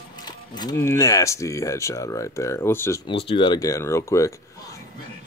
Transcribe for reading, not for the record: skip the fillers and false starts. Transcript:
Nasty headshot right there. Let's do that again real quick.